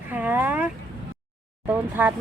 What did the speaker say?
คะ ต้นถัด